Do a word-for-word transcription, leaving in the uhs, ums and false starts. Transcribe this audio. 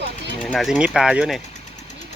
นี่น่าสิมีปลาอยู่นี่